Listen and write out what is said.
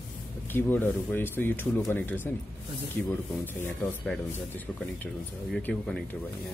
किबोर्डहरूको यस्तो यो ठुलो कनेक्टर छ नि, किबोर्डको हुन्छ, यहाँ टच प्याड हुन्छ, त्यसको कनेक्टर हुन्छ। यो के को कनेक्टर भयो यहाँ?